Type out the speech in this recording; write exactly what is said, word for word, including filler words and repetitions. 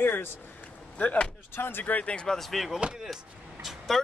Here's, there, I mean, there's tons of great things about this vehicle. Look at this.